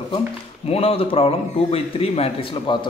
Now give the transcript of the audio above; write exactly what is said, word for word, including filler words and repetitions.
இருக்கும். மூணாவது problem two by three மேட்ரிக்ஸில் பார்த்தோம்.